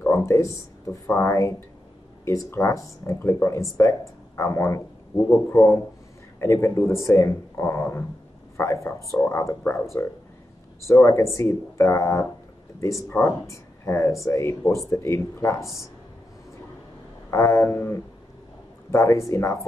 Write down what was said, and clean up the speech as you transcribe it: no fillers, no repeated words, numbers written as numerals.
On this to find its class and click on inspect. I'm on Google Chrome, and you can do the same on Firefox or other browser. So I can see that this part has a PostedIn class, and that is enough.